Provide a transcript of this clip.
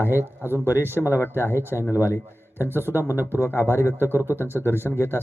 आहेत, अजून बरेचसे मला वाटते आहेत चॅनलवाले, त्यांचा सुद्धा मनपूर्वक आभार व्यक्त करतो. त्यांचं दर्शन घेत.